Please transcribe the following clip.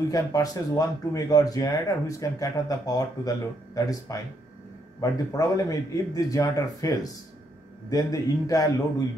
We can purchase 1 2 megawatt generator which can cater the power to the load, that is fine. But the problem is, if the generator fails, then the entire load will